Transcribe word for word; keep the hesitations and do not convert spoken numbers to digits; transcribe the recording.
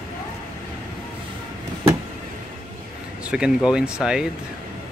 So we can go inside.